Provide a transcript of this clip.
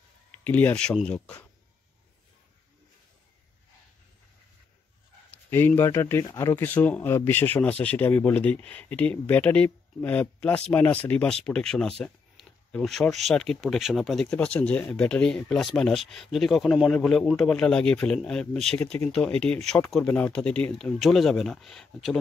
Clear সংযোগ। এই ইনভার্টারটির আরও কিছু বিশেষণ আছে, সেটি আমি বলে দিই। এটি battery plus minus reverse protection আছে এবং short circuit protection. আপনারা দেখতে পাচ্ছেন যে battery plus minus যদি কখনো মনের ভুলে উল্টোপাল্টা লাগিয়ে ফেলেন, সেক্ষেত্রে কিন্তু এটি শর্ট করবে না, অর্থাৎ এটি জ্বলে যাবে না। চলুন।